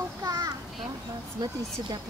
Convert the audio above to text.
Ага, смотри сюда.